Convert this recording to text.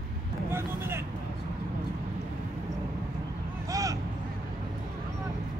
One more minute.